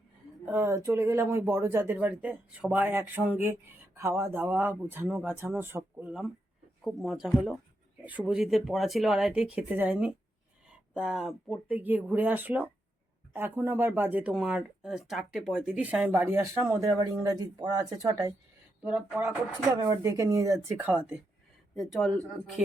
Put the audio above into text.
চলে গেলাম ওই বড় যাদের বাড়িতে, সবাই একসঙ্গে খাওয়া দাওয়া গুছানো গাছানো সব করলাম, খুব মজা হলো। শুভজিতের পড়া ছিল 2:30, খেতে যায়নি, তা পড়তে গিয়ে ঘুরে আসলো। এখন আবার বাজে তোমার 4:35, আমি বাড়ি আসলাম। ওদের আবার ইংরাজি পড়া আছে 6টায়, তো ওরা পড়া করছিল, আমি আবার ডেকে নিয়ে যাচ্ছি খাওয়াতে, যে চল খেয়ে।